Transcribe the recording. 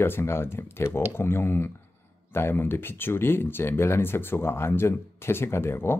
생각되고 공용 다이아몬드 핏줄이 이제 멜라닌 색소가 완전 퇴색가 되고.